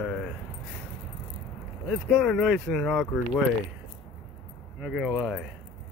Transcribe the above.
It's kind of nice in an awkward way. Not gonna lie.